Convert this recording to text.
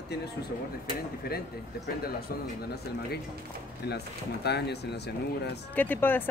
Tiene su sabor diferente, depende de la zona donde nace el maguey, en las montañas, en las llanuras. ¿Qué tipo de